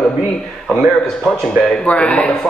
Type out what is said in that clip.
To be America's punching bag. Right.